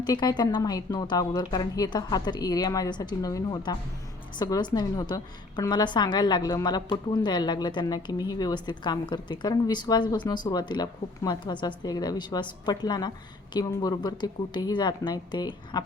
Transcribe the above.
ते काय त्यांना माहीत नव्हतं अगोदर, कारण हा तर एरिया माझ्यासाठी नवीन होता, सगळंच नवीन होतं. पण मला सांगायला लागलं, मला पटवून द्यायला लागलं त्यांना की मी ही व्यवस्थित काम करते. कारण विश्वास बसणं सुरुवातीला खूप महत्त्वाचं असते. एकदा विश्वास पटला ना की मग बरोबर ते कुठेही जात नाहीत, ते.